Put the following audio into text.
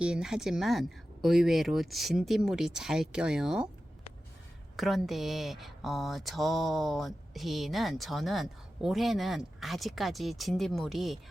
하지만 의외로 진딧물이 잘 껴요. 그런데 저는 올해는 아직까지 진딧물이